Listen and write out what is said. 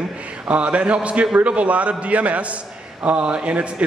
That helps get rid of a lot of DMS, and it's